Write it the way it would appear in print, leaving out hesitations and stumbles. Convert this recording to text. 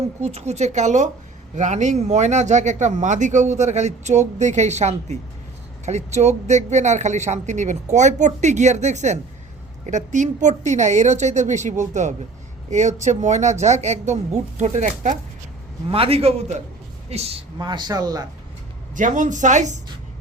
কুচকুচে কালো রানিং ময়না ঝাঁক একটা মাদি কবুতর, খালি চোখ দেখেই শান্তি, খালি চোখ দেখবেন আর খালি শান্তি নেবেন। কয় পট্টি গিয়ার দেখছেন? এটা তিন পট্টি না, এরও চাইতে বেশি বলতে হবে। এ হচ্ছে ময়না ঝাঁক, একদম বুট ঠোঁটের একটা মাদি কবুতর। ইস মাশাল্লাহ, যেমন সাইজ।